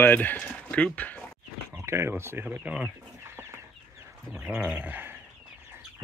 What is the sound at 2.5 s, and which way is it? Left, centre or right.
Chicken, centre.